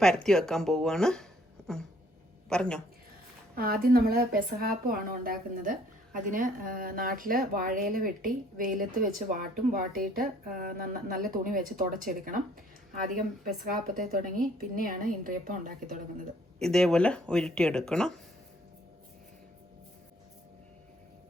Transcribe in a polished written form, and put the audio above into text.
പരത്തി വെക്കാൻ പോവുകയാണ്. പറഞ്ഞോ. ആദ്യം നമ്മൾ പെസഹാപ്പമാണ് ഉണ്ടാക്കുന്നത്. അതിന് നാട്ടിൽ വാഴയില വെട്ടി വെയിലത്ത് വെച്ച് വാട്ടിയിട്ട് നല്ല തുണി വെച്ച് തുടച്ചെടുക്കണം. ആദ്യം പെസഹാപ്പത്തെ തുടങ്ങി പിന്നെയാണ് ഇൻട്രിയപ്പം ഉണ്ടാക്കി തുടങ്ങുന്നത്. ഇതേപോലെ ഉരുട്ടിയെടുക്കണം.